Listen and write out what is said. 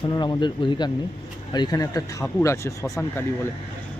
আমাদের অধিকার নেই। আর এখানে একটা ঠাকুর আছে, শ্মশান কালী বলে।